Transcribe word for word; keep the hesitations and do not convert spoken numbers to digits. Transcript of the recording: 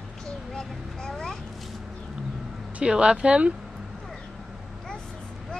Do you love him?